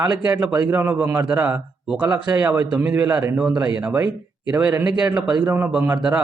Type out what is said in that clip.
4 క్యారెట్ల 10 గ్రాముల బంగారు ధర 1,59,280. 22 క్యారెట్ల 10 గ్రాముల బంగారు ధర.